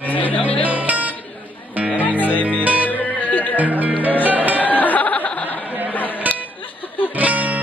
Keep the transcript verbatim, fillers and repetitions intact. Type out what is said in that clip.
That ain't safe either, girl.